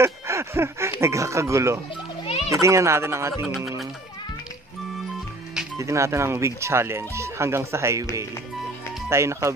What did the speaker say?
Nagkakagulo. Titingnan natin ang wig challenge hanggang sa highway. Tayo naka